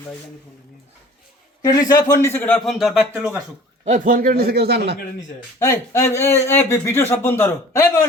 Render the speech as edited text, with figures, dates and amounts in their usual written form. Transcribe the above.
কে নিছে ফোন? নিছে কেডা? ফোন ধর, বাড়িতে লোক আসুক। ওই ফোন কেটে নিছে কেউ জানে না। এই এই এই এই, ভিডিও সব বন্ধ ধরো। এই।